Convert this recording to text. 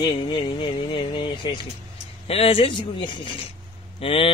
ناري ناري ناري ناري ناري خي خي. مازال تقول لي خي خي.